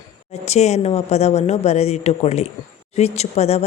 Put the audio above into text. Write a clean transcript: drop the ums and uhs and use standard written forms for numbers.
ಬಚ್ಚೆ ಎನ್ನುವ ಪದವನ್ನು ಬರೆದಿಟ್ಟುಕೊಳ್ಳಿ. ಸ್ವಿಚ್ ಪದವನ್ನು.